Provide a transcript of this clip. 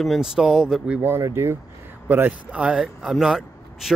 Install that we want to do, but I'm not sure.